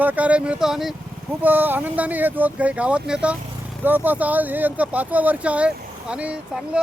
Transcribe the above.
सहकार्य मिळतं आणि खूप आनंदाने हे ज्योत गावात नेता. जवळपास आज हे यांचं पाचवं वर्ष आहे आणि चांगलं.